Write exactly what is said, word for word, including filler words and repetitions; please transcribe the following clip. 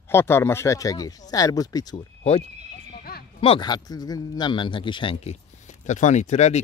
Hatalmas recsegés. Szerbusz, picúr. Hogy? Mag, hát nem ment neki senki. Tehát van itt relikt.